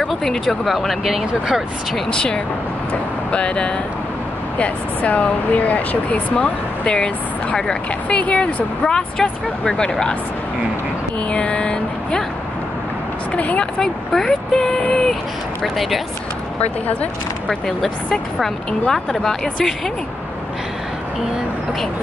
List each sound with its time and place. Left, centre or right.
0.1 s speech: centre
2.0 s speech: centre
8.2 s speech: left
11.2 s vehicle: left
13.4 s speech: left
13.7 s speech: centre
15.6 s speech: centre
17.5 s speech: centre